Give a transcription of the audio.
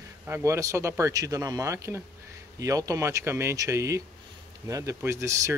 Agora é só dar partida na máquina e automaticamente aí, né, depois desse